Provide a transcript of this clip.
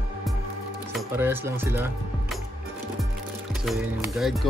So parehas lang sila. So yan yung guide.